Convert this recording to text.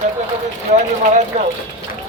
છત્રપતિ શિવાજી મહારાજના.